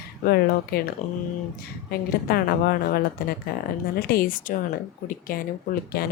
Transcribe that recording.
വെള്ളമൊക്കെയാണ്. ഭയങ്കര തണവാണ് വെള്ളത്തിനൊക്കെ, നല്ല ടേസ്റ്റുമാണ് കുടിക്കാനും കുളിക്കാനും.